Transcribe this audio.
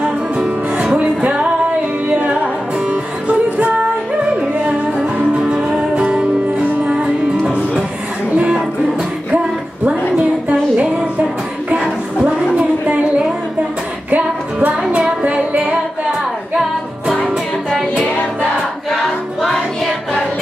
Улетаю я, улетаю я. Лето, как планета лето, как планета лето, как планета лето, как планета лето, как планета.